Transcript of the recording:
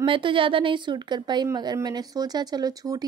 मैं तो ज़्यादा नहीं शूट कर पाई, मगर मैंने सोचा चलो छोटी।